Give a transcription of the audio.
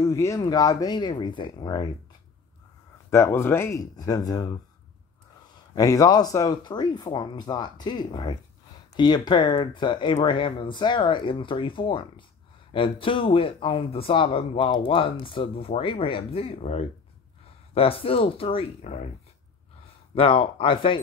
Through him, God made everything, right? That was made. And he's also three forms, not two, right? He appeared to Abraham and Sarah in three forms. And two went on to Sodom while one stood before Abraham too, right? That's still three, right? Now, I think